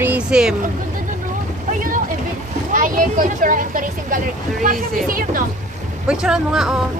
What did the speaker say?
Tourism. Ang ganda na, no? Ayun, oh, Ayer Cultural and Tourism Gallery. Tourism. Parang museum, no? Picturean mo nga, oh.